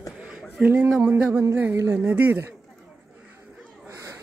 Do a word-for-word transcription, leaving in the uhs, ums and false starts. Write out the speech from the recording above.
ಇಲ್ಲಿಂದ ಮುಂದೆ ಬಂದರೆ ಇಲ್ಲಿ ನದಿ ಇದೆ.